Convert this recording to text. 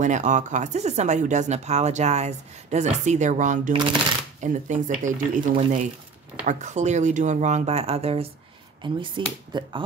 Win at all costs. This is somebody who doesn't apologize, doesn't see their wrongdoing and the things that they do, even when they are clearly doing wrong by others. And we see that,